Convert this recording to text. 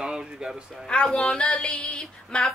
Songs you gotta sing. I wanna leave my.